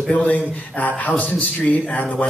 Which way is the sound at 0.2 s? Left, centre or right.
Left.